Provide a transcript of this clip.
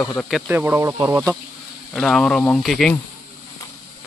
ଦେଖୁଛ କେତେ ବଡ଼ ବଡ଼ ପର୍ବତ। ଏଇଟା ଆମର ମଙ୍କି କିଙ୍ଗ।